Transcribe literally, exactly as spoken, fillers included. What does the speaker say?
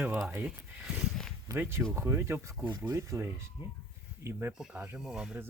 Вмивають, вичухують, обскубують лишнє, і ми покажемо вам результат.